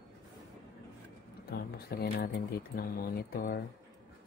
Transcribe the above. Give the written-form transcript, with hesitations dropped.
Tapos lagay natin dito ng monitor.